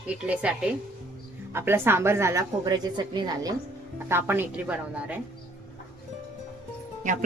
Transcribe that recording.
इडलीसाठी. आपला सांबार झाला, खोबऱ्याची चटणी झाली. आता आपण इडली बनवणार आहे. आपलं.